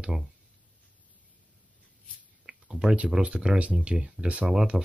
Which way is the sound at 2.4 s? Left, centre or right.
Centre.